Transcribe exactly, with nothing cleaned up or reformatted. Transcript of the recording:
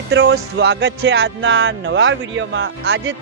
મિત્રો, સ્વાગત છે આજના નવા વિડીયોમાં. આજે.